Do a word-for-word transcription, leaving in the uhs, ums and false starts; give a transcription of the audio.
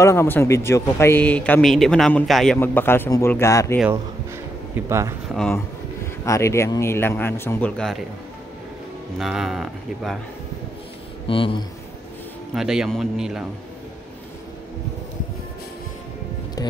Lang kamo sang video ko kay kami hindi man namon kaya magbakal sang Bulgari oh. Di ba? Oh. Ari di ang ilang ano sang Bulgari oh. Na, di ba? Mm. Nga diamond nila oh.